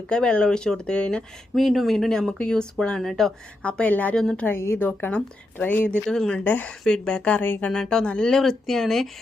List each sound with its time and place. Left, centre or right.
0.1 s speech: centre
1.5 s speech: centre
3.6 s speech: left
4.1 s speech: centre
4.4 s a woman's voice: left
6.1 s speech: centre
6.3 s speech: left
6.8 s speech: centre
7.7 s speech: centre